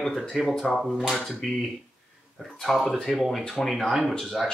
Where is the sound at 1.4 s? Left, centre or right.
Centre.